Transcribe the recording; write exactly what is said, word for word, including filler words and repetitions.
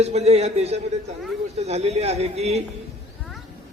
म्हणजे या देशामध्ये चांगली गोष्ट झालेली आहे की.